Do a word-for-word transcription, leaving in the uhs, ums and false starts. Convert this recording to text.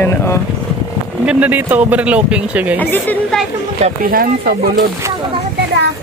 Ayan, oh. Ang ganda dito, overlooking siya, guys. Andito na tayo sa Kapihan sa Bulod. Nakatira.